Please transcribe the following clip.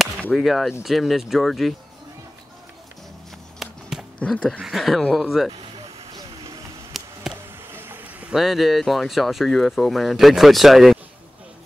We got gymnast Georgie. What the hell? What was that? Landed. Flying saucer UFO man. Bigfoot sighting.